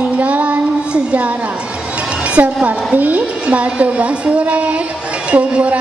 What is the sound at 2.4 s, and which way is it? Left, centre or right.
Speech, right.